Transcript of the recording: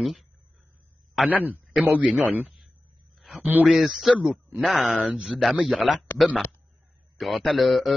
Anan é mo wiè ñong nyi. Môr ése lôt naa nzu da meyeghla be ma, ke tale.